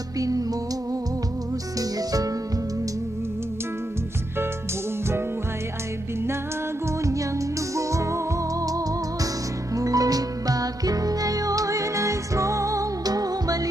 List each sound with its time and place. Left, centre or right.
0.2 s music: right
1.8 s music: right
7.0 s music: right
9.7 s music: right